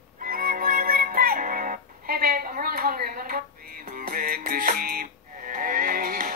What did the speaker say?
Hey babe, I'm really hungry. I'm gonna go. Favorite record she.